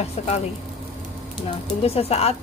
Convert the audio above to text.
Sekali. Nah, tunggu sesaat.